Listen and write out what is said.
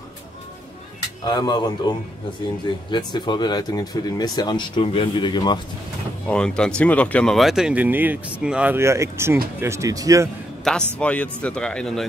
Einmal rundum, da sehen Sie, letzte Vorbereitungen für den Messeansturm werden wieder gemacht. Und dann ziehen wir doch gleich mal weiter in den nächsten Adria Action. Der steht hier. Das war jetzt der 391.